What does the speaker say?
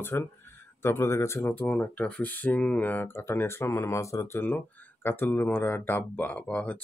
আছেন। তো আপনাদের কাছে নতুন একটা ফিশিং কাঁটা নিয়ে আসলাম, মানে মাছ ধরার জন্য কাতল মারা ডাব্বা বা হচ্ছে।